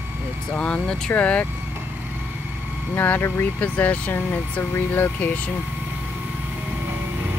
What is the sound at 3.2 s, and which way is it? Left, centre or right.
Speech, left.